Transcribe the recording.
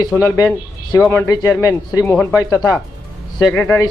સોનલબેન, સેવા મંડળી ચેરમેન શ્રી મોહનભાઈ તથા સેક્રેટરી.